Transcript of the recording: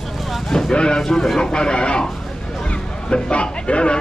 蜊仔凉鸡腿拢关来啊，200，蜊仔凉。